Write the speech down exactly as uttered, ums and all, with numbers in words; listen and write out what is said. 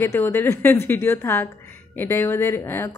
ওদের ভিডিও থাক, এটাই ওদের।